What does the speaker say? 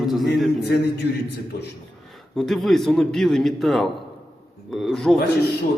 Це за пепельниця? Це не дюраль, це точно. Ну дивись, воно білий метал. Жовтий. Бачиш, що?